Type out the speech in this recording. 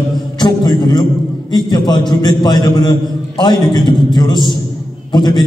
Çok duyguluyum. İlk defa Cumhuriyet Bayramı'nı aynı günde kutluyoruz. Bu da benim